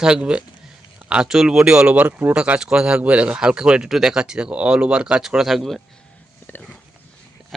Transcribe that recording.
থাকবে। আঁচল, body all over পুরোটা কাজ করা থাকবে। দেখো, হালকা করে একটু দেখাচ্ছি, দেখো, অল ওভার কাজ করা থাকবে।